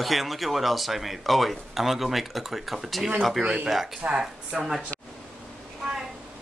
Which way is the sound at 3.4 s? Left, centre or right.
Centre.